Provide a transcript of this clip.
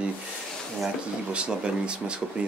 Nějaký oslabení jsme schopni.